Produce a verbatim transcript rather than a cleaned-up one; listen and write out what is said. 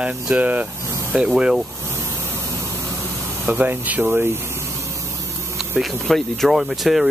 And uh, it will eventually be completely dry material.